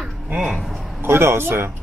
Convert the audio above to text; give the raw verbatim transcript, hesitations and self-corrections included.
응, 거의 다 왔어요.